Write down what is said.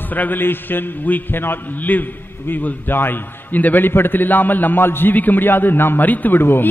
Revelation, we cannot live, we will die. இந்த வெளிப்படுத்தல் இல்லாமல் நம்மால் ஜீவிக்க முடியாது, நாம் மரித்து விடுவோம்.